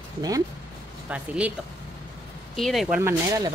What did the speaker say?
¿Ven? Facilito. Y de igual manera le